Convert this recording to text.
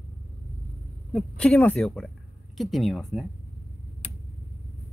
切りますよ、これ。切ってみますね。